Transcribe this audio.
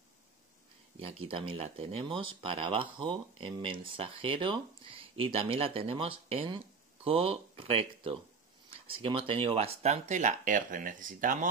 Y aquí también la tenemos para abajo en mensajero y también la tenemos en correcto. Así que hemos tenido bastante la R. Necesitamos.